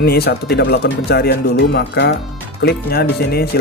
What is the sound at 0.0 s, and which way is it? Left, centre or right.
Speech, left.